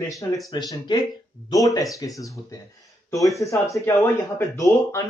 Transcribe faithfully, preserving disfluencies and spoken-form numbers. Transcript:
Relational expression के दो test cases होते हैं। तो इस हिसाब से क्या हुआ, यहां पे दो।